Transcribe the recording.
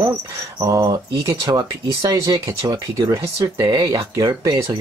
이 사이즈의 개체와 비교를 했을 때 약 10배에서